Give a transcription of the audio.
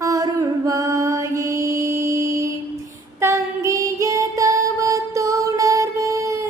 அருள்வாயே. தங்கிய தவத்துணர்வு.